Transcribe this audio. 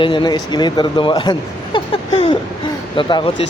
Yan ng escalator dumaan. Natakot si